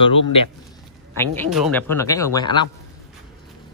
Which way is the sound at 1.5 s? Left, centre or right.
Centre.